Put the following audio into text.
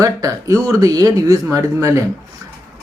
But ಇವ್ರದ್ದು ಏನು use ಮಾಡಿದ ಮೇಲೆ.